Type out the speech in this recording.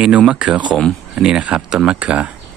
นูมะเขือขมอันนี้นะครับต้นมะเขือ